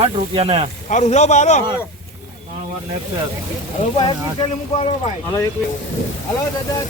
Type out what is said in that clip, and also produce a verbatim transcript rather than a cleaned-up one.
આઠ રૂપિયા ને. સારું છે ભાઈ, હાલો. ત્રણ વાર ને એક. હાલો ભાઈ, એકવીસ મૂકો, હાલો ભાઈ. હાલો, એકવીસ. હાલો દાદા.